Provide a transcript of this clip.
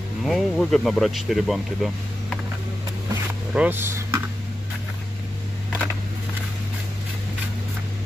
Ну, выгодно брать 4 банки, да. Раз.